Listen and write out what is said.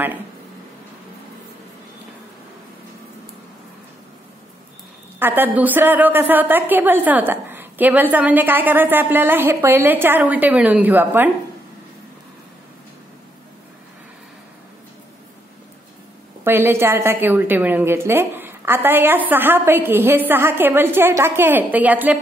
आता दुसरा रो कसा होता? केबलचा होता. केबलचा म्हणजे काय करायचं आपल्याला, हे पहिले चार उलटे विणून घेऊ आपण. पहिले चार टाके उलटे विणून घेतले. आता या 6 पैकी हे 6 केबलचे टाके आहेत, तर यातले